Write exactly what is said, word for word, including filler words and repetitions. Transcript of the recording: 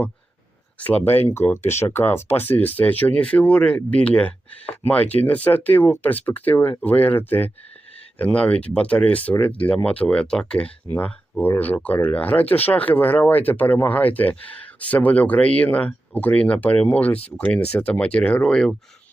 Слабенького пішака. В пасиві стоять чорні фігури, білі мають ініціативу, перспективи виграти, навіть батареї створити для матової атаки на ворожого короля. Грайте в шахи, вигравайте, перемагайте. Все буде Україна, Україна переможець, Україна свята матір героїв.